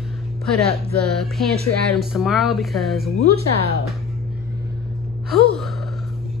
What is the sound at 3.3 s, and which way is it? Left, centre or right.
Speech, right.